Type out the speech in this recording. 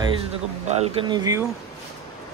देखो balcony view.